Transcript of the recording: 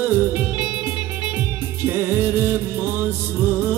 Kerem Aslı.